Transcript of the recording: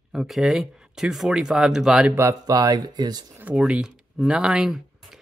Okay, 245 divided by 5 is 49.